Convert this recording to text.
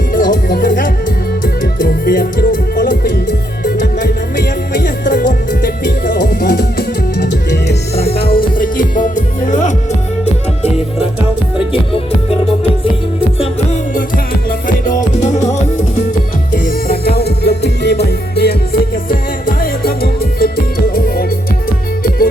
ขอบคุณครับ ជ្រុំបៀនជ្រុំអូឡ ពីនឹងថ្ងៃណាមានមាសត្រងត់តែពីដង អញ្ជើញត្រកៅត្រជីមុំ អញ្ជើញត្រកៅត្រជីមុំ ក្រមុំនាងស៊ីសំអាងមកខាងលខៃដងអើយ អញ្ជើញត្រកៅលពីបីនាងស៊ីកសែដៃធំតែពីដង។ គូ